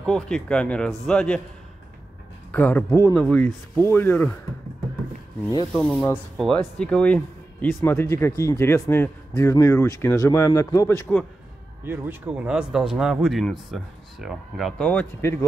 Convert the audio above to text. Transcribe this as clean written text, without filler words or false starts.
Парковки, камера сзади, карбоновый спойлер. Нет, он у нас пластиковый. И смотрите, какие интересные дверные ручки. Нажимаем на кнопочку, и ручка у нас должна выдвинуться. Все, готово. Теперь.